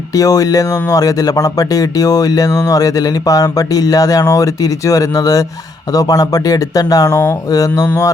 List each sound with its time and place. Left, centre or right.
0.1 s speech: left